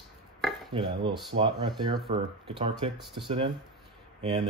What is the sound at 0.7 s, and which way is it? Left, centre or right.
Speech, centre.